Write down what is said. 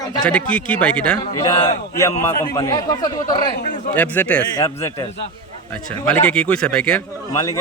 আচ্ছা, এটা কি কি বাইক এটা? এটা ইয়ামাহা company. FZS. FZS. আচ্ছা, মালিকে কি কইছে বাইকের? মালিক।